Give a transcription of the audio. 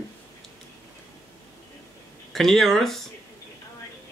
Can you hear us?